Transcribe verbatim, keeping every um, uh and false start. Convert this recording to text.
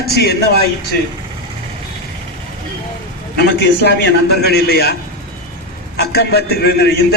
என்னவாயிற்று? நமக்கு இஸ்லாமிய நண்பர்கள் இல்லையா? அக்கம் பக்கத்தில் இந்த.